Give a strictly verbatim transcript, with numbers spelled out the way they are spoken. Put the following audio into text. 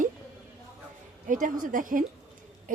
এটা হচ্ছে দেখেন।